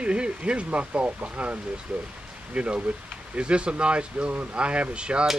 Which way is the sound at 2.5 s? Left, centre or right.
Right.